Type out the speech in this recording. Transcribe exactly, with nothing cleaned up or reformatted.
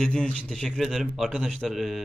İzlediğiniz için teşekkür ederim. Arkadaşlar.